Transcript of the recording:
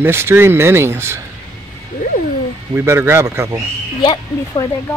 Mystery Minis. Ooh. We better grab a couple. Yep, before they're gone.